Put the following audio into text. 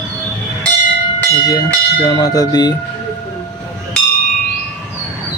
এই যে জয় মাতা দি।